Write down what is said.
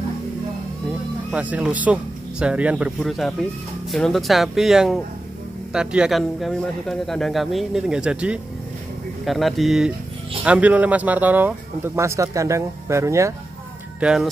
Ini masih lusuh seharian berburu sapi. Dan untuk sapi yang tadi akan kami masukkan ke kandang kami ini tidak jadi karena diambil oleh Mas Martono untuk maskot kandang barunya. Dan